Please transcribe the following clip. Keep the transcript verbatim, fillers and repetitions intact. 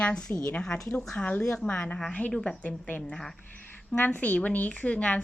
งานสีนะคะที่ลูกค้าเลือกมานะคะ ให้ดูแบบเต็มๆนะคะ งานสีวันนี้คืองาน